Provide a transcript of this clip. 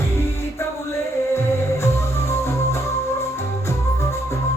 గీతములే.